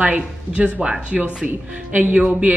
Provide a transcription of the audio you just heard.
Like, just watch, you'll see, and you'll be